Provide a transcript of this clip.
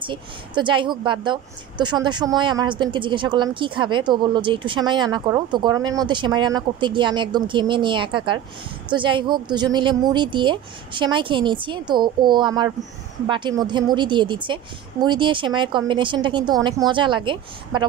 তো যাই হোক, বাদ দাও। তো সন্ধ্যার সময় আমার হাজব্যান্ডকে জিজ্ঞাসা করলাম কি খাবে, তো বললো যে একটু সেমাই রান্না করো। তো গরমের মধ্যে সেমাই রান্না করতে গিয়ে আমি একদম ঘেমে নিয়ে একাকার। তো যাই হোক, দুজন মিলে মুড়ি দিয়ে সেমাই খেয়ে নিয়েছি। তো ও আমার বাটির মধ্যে মুড়ি দিয়ে দিচ্ছে। মুড়ি দিয়ে সেমাইয়ের কম্বিনেশনটা কিন্তু অনেক মজা লাগে, বাট।